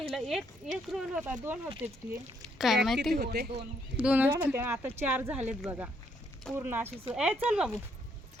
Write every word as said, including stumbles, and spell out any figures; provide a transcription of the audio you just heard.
पहिला एक एक रोल होता, दोन होते ते. काय माहिती. होते? दोन. दोन होते, आता चार झालेत बघा पूर्ण अशी. सु- ए चल बाबू.